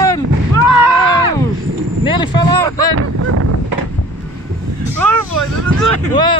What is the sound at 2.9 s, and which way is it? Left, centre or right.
Speech, right.